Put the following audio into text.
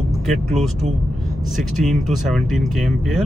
Get close to 16 to 17 kmpl.